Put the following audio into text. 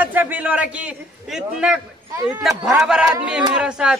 अच्छा फील हो रहा है कि इतना इतना बराबर आदमी है मेरा साथ।